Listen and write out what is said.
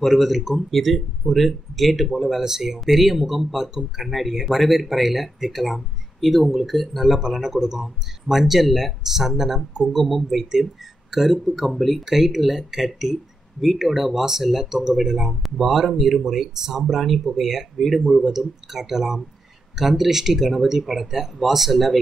வருவதற்கும் இது ஒரு கேட்டு போல வேலை செய்யும். பெரிய முகம் பார்க்கும் கண்ணாடியை வரவேற்பறையில வைக்கலாம். இது உங்களுக்கு நல்ல பலனை கொடுக்கும். மஞ்சள்ல சந்தனம் குங்குமம் வைத்து கருப்பு கம்பளி கயிற்றுல கட்டி வீட்டோட வாசல்ல தொங்க விடலாம். வாரம் இருமுறை சாம்பிராணி புகையை வீடு முழுவதும் காட்டலாம். கந்திருஷ்டி கணபதி படத்தை வாசல்ல.